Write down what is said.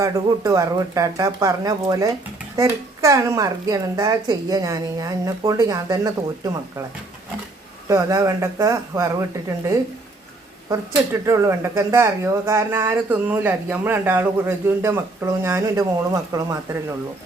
കടുകിട്ട് വറവിട്ടാട്ട. പറഞ്ഞ പോലെ തിരക്കാണ്, മറുതിയാണ്. എന്താ ചെയ്യുക ഞാൻ എന്നെക്കൊണ്ട് ഞാൻ തന്നെ തോറ്റു മക്കളെ കേട്ടോ. അതാ വെണ്ടക്ക വറവിട്ടിട്ടുണ്ട്. കുറച്ചിട്ടിട്ടുള്ളൂ വെണ്ടക്ക. എന്താ അറിയോ, കാരണം ആരും തിന്നൂല അധികം. നമ്മൾ രണ്ടാളും, റജുവിന്റെ മക്കളും ഞാനും എന്റെ മോളും മക്കളും മാത്രമല്ലേ ഉള്ളൂ.